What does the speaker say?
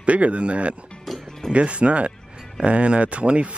Bigger than that. I guess not. And a 20.